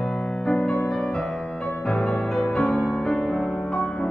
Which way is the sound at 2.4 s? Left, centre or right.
Centre.